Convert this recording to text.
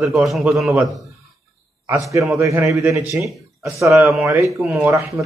অসংখ্য ধন্যবাদ। আজকের মতো এখানেই বিদায় নিচ্ছি। আসসালামু আলাইকুম ওয়া রাহমাতুল্লাহ।